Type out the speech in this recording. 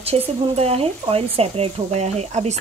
अच्छे से भुन गया है, ऑयल सेपरेट हो गया है। अब।